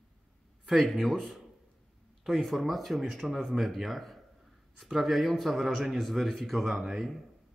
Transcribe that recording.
Fake news to informacja umieszczona w mediach, sprawiająca wrażenie zweryfikowanej.